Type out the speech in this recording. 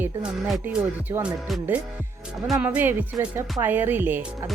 നന്നായിട്ട് യോജിച്ച് വന്നിട്ടുണ്ട്. അപ്പോൾ നമ്മൾ വേവിച്ച് വെച്ച പയറില്ലേ, അത്